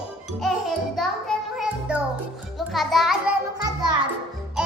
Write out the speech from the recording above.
É redondo, é no redondo. No quadrado, é no quadrado.